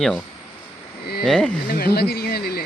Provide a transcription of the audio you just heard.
ഏ? വെള്ളമൊക്കെ ഇരിക്കുന്നുണ്ടല്ലേ?